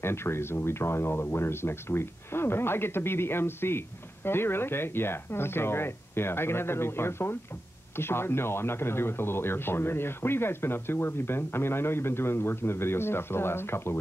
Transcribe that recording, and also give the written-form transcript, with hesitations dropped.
Entries, and we'll be drawing all the winners next week. But I get to be the MC. Do you really? Okay, yeah. Okay, great. Yeah. I can have that little earphone? No, I'm not going to do it with the little earphone. What have you guys been up to? Where have you been? I mean, I know you've been working the video stuff for the last couple of weeks.